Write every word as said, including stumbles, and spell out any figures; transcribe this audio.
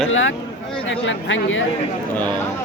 লাখ এক লাখ ভাঙ্গে। ও।